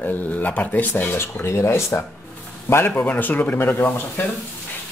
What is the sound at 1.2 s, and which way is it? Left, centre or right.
Speech, left.